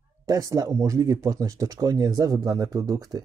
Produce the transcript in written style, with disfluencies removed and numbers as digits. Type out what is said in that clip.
Tesla umożliwi płatność w Dogecoinie za wybrane produkty.